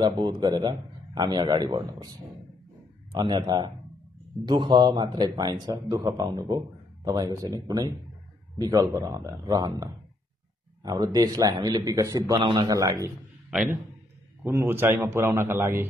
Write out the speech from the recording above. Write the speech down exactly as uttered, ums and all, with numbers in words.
बोध गरेर हामी अगाडि बढ्नुपर्छ। अन्यथा दुःख मात्रै पाइन्छ, दुःख पाउनुको तपाईँको चाहिँ कुनै विकल्प रहँदैन रहन्न। हाम्रो देशलाई हामीले विकसित बनाउनका लागि, हैन, कुन उचाइमा पुर्याउनका लागि।